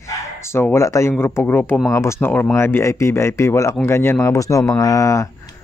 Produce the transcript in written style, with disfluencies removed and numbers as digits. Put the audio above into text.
So wala tayong grupo-grupo mga boss no, or mga VIP VIP. Wala akong ganyan mga boss no, mga.